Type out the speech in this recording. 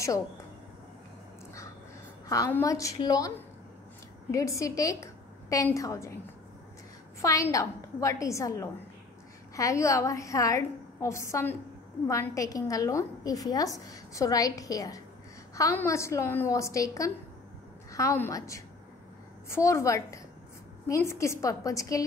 Shop. How much loan did she take? 10,000. Find out what is a loan. Have you ever heard of someone taking a loan? If yes, so write here. How much loan was taken? How much? For what means किस purpose के लिए।